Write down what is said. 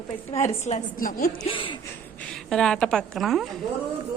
పెట్టి అరిసెలేస్తున్నాము రాట పక్కన.